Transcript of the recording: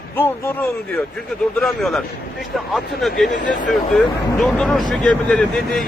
Durdurun diyor. Çünkü durduramıyorlar. İşte atını denize sürdü, durdurun şu gemileri dediği.